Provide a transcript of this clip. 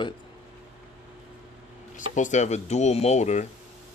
It's supposed to have a dual motor.